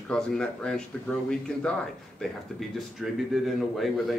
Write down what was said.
causing that branch to grow weak and die. They have to be distributed in a way where they